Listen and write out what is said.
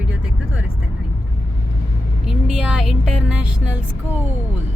Video ತೆಗೆದು ತೋರಿಸ್ತೇನೆ ನಿಮಗೆ. India international school.